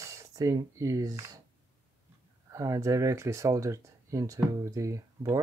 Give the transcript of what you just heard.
Thing is directly soldered into the board.